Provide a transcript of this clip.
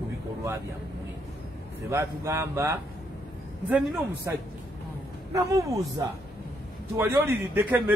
Ku bikolwa byammwe. Ffe baatugamba, nze nina omusajja namubuuza nti wali oliriddeko emmere.